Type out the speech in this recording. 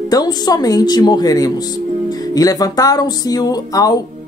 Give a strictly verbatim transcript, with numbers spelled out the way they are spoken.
Tão somente morreremos. E levantaram-se ao